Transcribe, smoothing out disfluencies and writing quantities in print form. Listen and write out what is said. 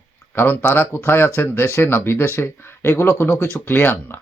কারণ তারা কোথায় আছেন, দেশে না বিদেশে, এগুলো কোনো কিছু ক্লিয়ার না।